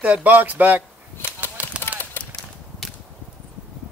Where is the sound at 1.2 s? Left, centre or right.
Left.